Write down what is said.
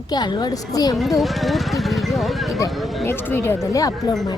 ಅಳವಡಿಸ್ಕೊಂಡು ಪೂರ್ತಿ ವಿಡಿಯೋ ಇದೆ, ನೆಕ್ಸ್ಟ್ ವಿಡಿಯೋದಲ್ಲಿ ಅಪ್ಲೋಡ್ ಮಾಡ್ತೀನಿ.